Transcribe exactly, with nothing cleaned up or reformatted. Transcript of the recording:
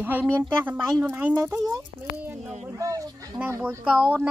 ហើយមានផ្ទះសម្បែងខ្លួនឯងនៅទេយាយ? មាននៅមួយកូន នៅមួយកូន។